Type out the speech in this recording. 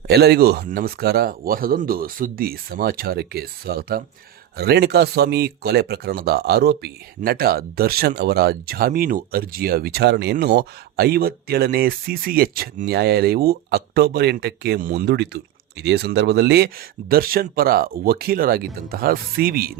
ಎಲ್ಲರಿಗೂ ನಮಸ್ಕಾರ. ಹೊಸದೊಂದು ಸುದ್ದಿ ಸಮಾಚಾರಕ್ಕೆ ಸ್ವಾಗತ. ರೇಣುಕಾಸ್ವಾಮಿ ಕೊಲೆ ಪ್ರಕರಣದ ಆರೋಪಿ ನಟ ದರ್ಶನ್ ಅವರ ಜಾಮೀನು ಅರ್ಜಿಯ ವಿಚಾರಣೆಯನ್ನು 57ನೇ ಸಿಸಿಎಚ್ ನ್ಯಾಯಾಲಯವು ಅಕ್ಟೋಬರ್ 8ಕ್ಕೆ ಮುಂದೂಡಿತು. ಇದೇ ಸಂದರ್ಭದಲ್ಲಿ ದರ್ಶನ್ ಪರ ವಕೀಲರಾಗಿದ್ದಂತಹ CV.